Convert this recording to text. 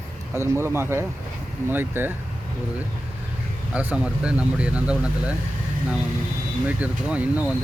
அதன் மூலமாக முளைத்த ஒரு அரச மரத்தை நம்முடைய நந்தவனத்தில் நாம் மீட்டிருக்கிறோம். இன்னும் வந்து.